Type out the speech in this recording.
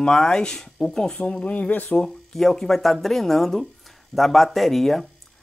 Mais o consumo do inversor, que é o que vai estar drenando da bateria.